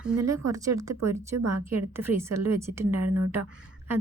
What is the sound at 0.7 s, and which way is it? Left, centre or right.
A woman's voice, right.